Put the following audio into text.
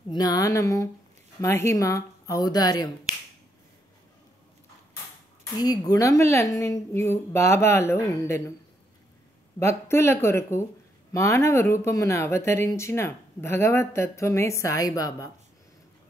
జ్ఞానము, మహిమ, ఔదార్యం. ఈ గుణములన్నీ బాబాలో ఉండెను. భక్తుల కొరకు మానవ రూపమున అవతరించిన భగవతత్వమే సాయిబాబా.